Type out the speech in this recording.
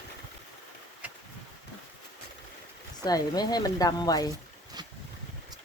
ใส่ไม่ให้มันดำไว